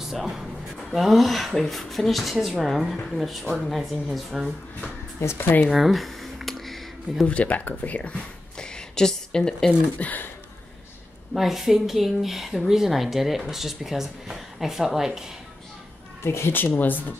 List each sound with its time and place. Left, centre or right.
0.0 s speech: centre
5.2 s speech: left
5.7 s a sound: centre
7.2 s speech: left
9.7 s speech: left
11.3 s speech: centre
16.3 s speech: left
16.6 s speech: left